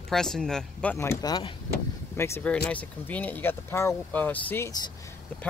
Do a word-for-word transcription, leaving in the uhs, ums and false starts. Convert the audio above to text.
Pressing the button like that makes it very nice and convenient. You got the power uh, seats, the power.